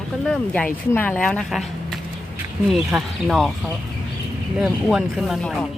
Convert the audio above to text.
ก็เริ่มใหญ่ขึ้นมาแล้วนะคะ นี่ค่ะ หน่อเขา เริ่มอ้วนขึ้นมาหน่อย